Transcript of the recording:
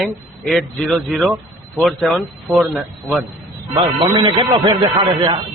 8004741. બસ, મમ્મીને કેટલો ફેર દેખાડે છે?